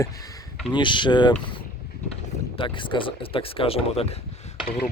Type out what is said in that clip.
ніж, так скажемо так, грубо.